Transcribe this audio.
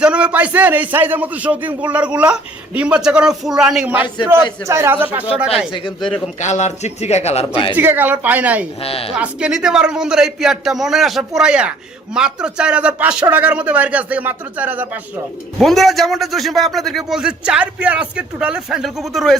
জন্মে পাইছেন এই সাইজের মতো শৌখিন বোল্ডার গুলা, ডিম বাচ্চা করানো ফুল রানিং, মাত্র 4500 টাকায়। পাইছে, কিন্তু এরকম কালার চিকচিকা কালার পায়। চিকচিকা কালার পাই নাই। হ্যাঁ। তো আজকে নিতে পারেন বন্ধুরা এই পেয়ারটা, মনের আশা পুরাইয়া মাত্র 4500 টাকার মধ্যে বাইরের কাছ থেকে, মাত্র 4500। বন্ধুরা, যেমনটা জসিম ভাই আপনাদেরকে বলছে, 4 পেয়ার আজকে টোটালে ফ্যান্ডেল কবুতর রয়েছে।